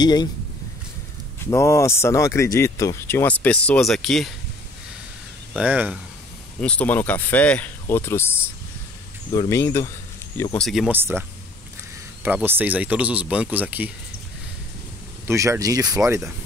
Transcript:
Hein? Nossa, não acredito. Tinha umas pessoas aqui, né? Uns tomando café, outros dormindo. E eu consegui mostrar pra vocês aí todos os bancos aqui do Jardim de Flórida.